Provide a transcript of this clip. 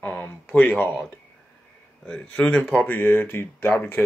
Pretty hard. Certain popularity, Dabura